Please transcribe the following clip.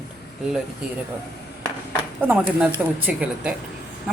നല്ലൊരു ജീരകം. അപ്പോൾ നമുക്ക് ഇന്നത്തെ ഉച്ചക്കലത്തെ.